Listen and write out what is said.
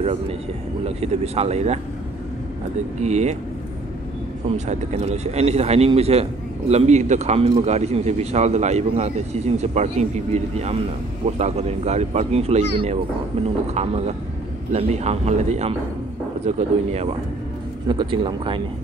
ꯂꯩꯔꯕꯅꯤ ꯁꯦ ꯎꯂꯛꯁꯤꯗ ꯕꯤꯁꯥꯜ ꯂꯩꯔꯦ꯫ ꯑꯗꯒꯤ ꯁꯣꯝ ꯁꯥꯏꯗꯇ ꯀꯩꯅꯣ ꯂꯩꯁꯦ꯫ ꯑꯩꯅ ꯁꯤꯗ ꯍꯥꯏꯅꯤꯡꯕꯁꯦ, ꯂꯝꯕꯤꯗ ꯈꯥꯝꯃꯤꯕ ꯒꯥꯔꯤꯁꯤꯡꯁꯦ ꯕꯤꯁꯥꯜꯗ ꯂꯥꯛꯏꯕ ꯉꯥꯛꯇ, ꯁꯤꯁꯤꯡꯁꯦ ꯄꯥꯔꯀꯤꯡ ꯄꯤꯕꯤꯔꯗꯤ ꯌꯥꯝꯅ ꯄꯣꯁ ꯇꯥꯒꯗꯣꯏꯅꯤ꯫ ꯒꯥꯔꯤ ꯄꯥꯔꯀꯤꯡꯁꯨ ꯂꯩꯕꯅꯦꯕꯀꯣ, ꯃꯅꯨꯡꯗ ꯈꯥꯝꯃꯒ ꯂꯝꯕꯤ ꯍꯥꯡꯍꯜꯂꯗꯤ ꯌꯥꯝ ꯐꯖꯒꯗꯣꯏꯅꯦꯕ꯫ ꯁꯤꯅ ꯀꯛꯆꯤꯡ ꯂꯝꯈꯥꯏꯅꯤ꯫